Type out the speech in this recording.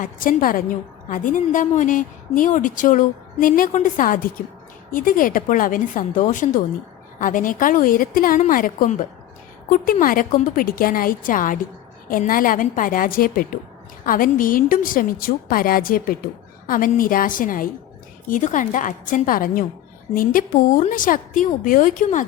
അച്ഛൻ പറഞ്ഞു, അതിനെന്താ മോനെ, നീ ഒടിച്ചോളൂ, നിന്നെക്കൊണ്ട് സാധിക്കും. ഇത് കേട്ടപ്പോൾ അവന് സന്തോഷം തോന്നി. അവനേക്കാൾ ഉയരത്തിലാണ് മരക്കൊമ്പ്. കുട്ടി മരക്കൊമ്പ് പിടിക്കാനായി ചാടി. എന്നാൽ അവൻ പരാജയപ്പെട്ടു. അവൻ വീണ്ടും ശ്രമിച്ചു, പരാജയപ്പെട്ടു. അവൻ നിരാശനായി. ഇത് കണ്ട അച്ഛൻ പറഞ്ഞു, നിന്റെ പൂർണ്ണ ശക്തി ഉപയോഗിക്കൂ.